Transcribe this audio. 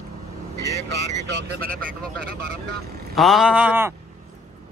ये कार की चौक से पहले पेट्रोल पंप है ना भारत का। हाँ।